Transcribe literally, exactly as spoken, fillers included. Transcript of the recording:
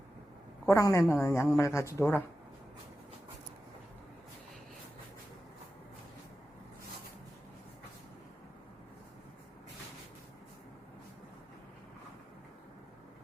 꼬랑내 나는 양말 가지고 놀아.